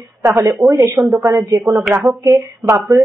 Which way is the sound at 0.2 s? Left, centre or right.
Right.